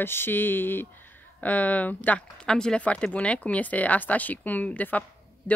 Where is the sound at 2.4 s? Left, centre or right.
Centre.